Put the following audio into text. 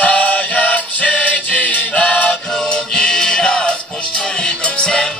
A jak przyjdzie na drugi raz, puszczu i go psem.